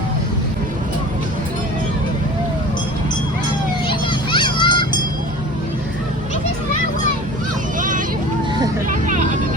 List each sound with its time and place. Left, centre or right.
3.8 s children playing: centre
7.8 s vehicle: right